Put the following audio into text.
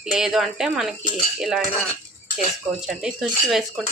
లేదు అంటే మనకి ఇలా అయినా చేసుకోవచ్చండి. తుంచి వేసుకుంటే.